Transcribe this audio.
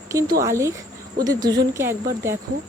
কিন্তু আলেখ, ওদের দুজনকে একবার দেখো।